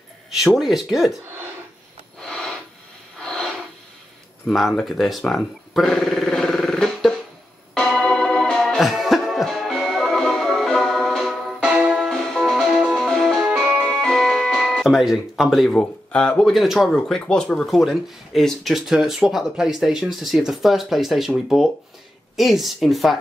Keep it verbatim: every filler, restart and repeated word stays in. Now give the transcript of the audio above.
Surely it's good. Man, look at this, man. Amazing, unbelievable. Uh, what we're gonna try real quick whilst we're recording is just to swap out the PlayStations to see if the first PlayStation we bought is in fact